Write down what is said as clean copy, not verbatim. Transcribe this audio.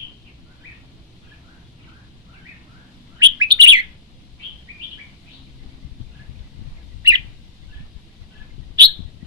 (no speech)